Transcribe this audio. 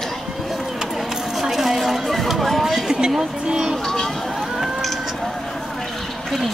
気持ちいい。プリン。